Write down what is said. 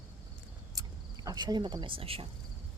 Actually, matamis na siya.